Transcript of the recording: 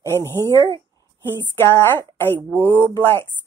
And here he's got a wool black